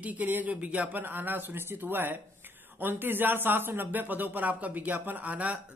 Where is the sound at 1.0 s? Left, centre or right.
Right.